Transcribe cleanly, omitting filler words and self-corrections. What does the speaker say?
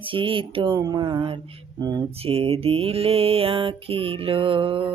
তোমার মুছে দিলে আঁকিল।